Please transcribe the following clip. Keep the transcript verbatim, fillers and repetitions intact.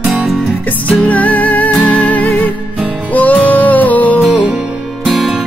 It's too late. Whoa.